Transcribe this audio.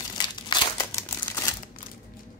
(no speech)